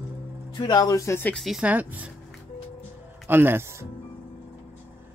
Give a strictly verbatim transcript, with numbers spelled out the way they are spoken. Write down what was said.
two dollars and sixty cents on this.